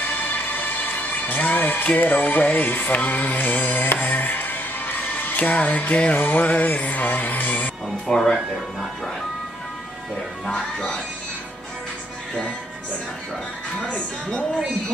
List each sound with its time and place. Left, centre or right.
0.0 s speech: left
6.1 s music: left
6.4 s music: left
8.1 s speech: centre
10.4 s speech: centre
13.7 s speech: left